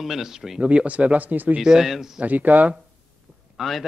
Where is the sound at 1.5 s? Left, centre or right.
Centre.